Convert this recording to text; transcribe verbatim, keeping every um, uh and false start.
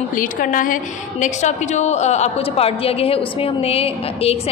Complete करना है। Next आपकी जो आपको जो पार्ट दिया गया है उसमें हमने एक।